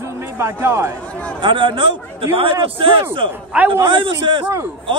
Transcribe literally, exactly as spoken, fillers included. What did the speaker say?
Was made by God. I, I know the Bible You have proof. says so. The I want to see Bible says proof.